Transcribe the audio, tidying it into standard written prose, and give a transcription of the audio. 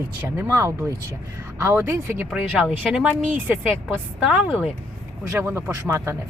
Нема обличчя. А один сьогодні проїжджали, ще нема місяця, як поставили, вже воно пошматане.